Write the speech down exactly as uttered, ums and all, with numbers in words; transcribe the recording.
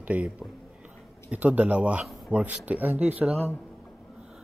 Table. Ito dalawa. Workstation. Ay, hindi. Isa lang.